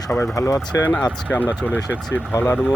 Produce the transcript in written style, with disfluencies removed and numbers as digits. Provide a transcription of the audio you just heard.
সবাই ভালো আছেন। আজকে আমরা চলে এসেছি ধলার।